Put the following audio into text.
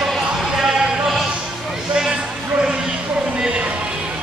Sven Jordi Corneille.